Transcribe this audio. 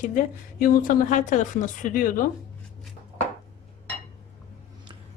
Şekilde yumurtamı her tarafına sürüyorum.